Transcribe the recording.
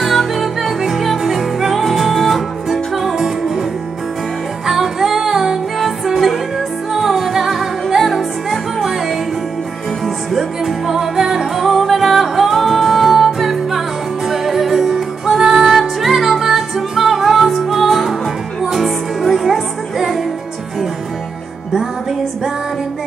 Bobby, baby, kept me from the cold. Out there near Salinas, Lord, I let him slip away. He's looking for that home, and I hope he finds it. Well, I trade all my tomorrows for one single yesterday to feel Bobby's body.